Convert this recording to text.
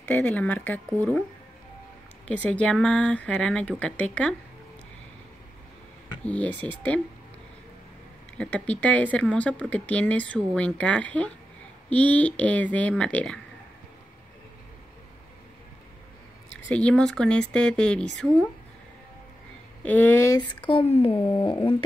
Este de la marca Kuru, que se llama Jarana Yucateca, y es este. La tapita es hermosa porque tiene su encaje y es de madera. Seguimos con este de Bissú. Es como un